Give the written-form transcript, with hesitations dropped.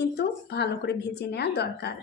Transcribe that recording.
কিন্তু ভালো করে ভেজে নেওয়া দরকার।